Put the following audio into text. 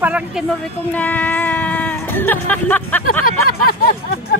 Parang kinurikong na.